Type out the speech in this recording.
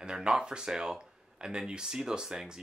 and they're not for sale, and then you see those things,